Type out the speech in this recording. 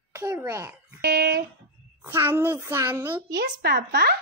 Sunny, sunny. Yes, Papa.